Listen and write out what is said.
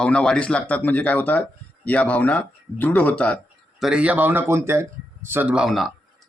भावना वाढीस लागतात म्हणजे काय होतात? या भावना दृढ होतात. तर या भावना कोणत्या आहेत? सद्भावना.